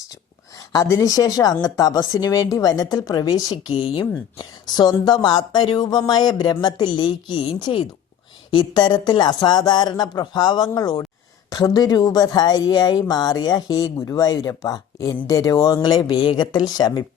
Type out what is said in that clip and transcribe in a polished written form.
അതിനുശേഷം അങ്ങ് തപസ്സിനു വേണ്ടി വനത്തിൽ പ്രവേശിക്കുകയും സ്വന്തം ആത്മരൂപമായ ബ്രഹ്മത്തിൽ ലയിക്കുകയും ചെയ്തു. ഇത്തരത്തിൽ അസാധാരണ പ്രഭാവങ്ങളോട് ഭൃഗുരൂപധാരിയായി മാറിയ ഹേ ഗുരുവായൂരപ്പ, എന്റെ രോഗങ്ങളെ വേഗത്തിൽ.